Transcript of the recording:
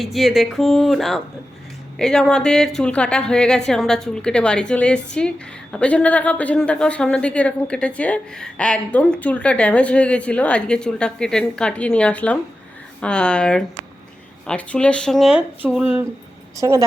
যে দেখুন, এই যে আমাদের চুল কাটা হয়ে গেছে, আমরা চুল কেটে বাড়ি চলে এসেছি। আর পেছনটা দেখাও, পেছনটা দেখাও, সামনের দিকে এরকম কেটেছে, একদম চুলটা ড্যামেজ হয়ে গেছিলো। আজকে চুলটা কাটিয়ে নিয়ে আসলাম। আর আর চুলের সঙ্গে চুল সঙ্গে।